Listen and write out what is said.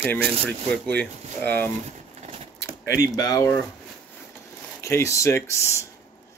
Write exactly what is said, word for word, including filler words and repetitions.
Came in pretty quickly. Um, Eddie Bauer, K six.